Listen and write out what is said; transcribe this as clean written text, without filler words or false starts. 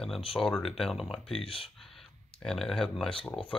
and then soldered it down to my piece, and it had a nice little effect.